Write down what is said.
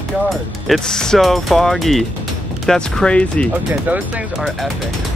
It's so foggy. That's crazy. Okay, those things are epic.